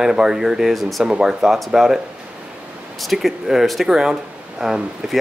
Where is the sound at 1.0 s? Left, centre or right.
Centre.